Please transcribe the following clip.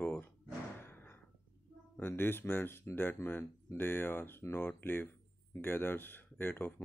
4. This Man's That Man, They Are Not Live Gathers 8 of.